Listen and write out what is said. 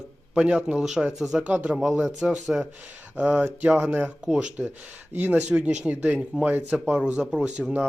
Понятно, лишається за кадром, але це все тягне кошти. І на сьогоднішній день мається пару запросів на